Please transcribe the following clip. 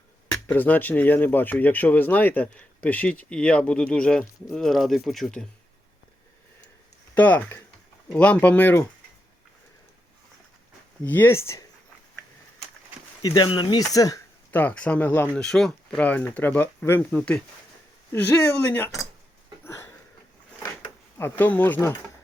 Призначення я не бачу. Якщо ви знаєте, пишіть, і я буду дуже радий почути. Так, лампа миру єсть. Ідемо на місце. Так, саме головне, що? Правильно, треба вимкнути живлення. А то можна.